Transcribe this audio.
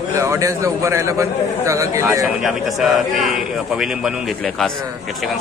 ऑडियन्सला उभं राहायला पण जागा केली आहे. अच्छा, म्हणजे आम्ही तसं ते पवेलियन बनवून घेतलंय खास प्रेक्षकांसाठी.